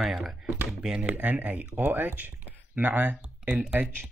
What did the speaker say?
بين ال NaOH مع ال H.